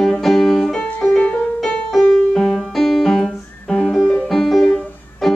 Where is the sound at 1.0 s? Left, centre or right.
Left.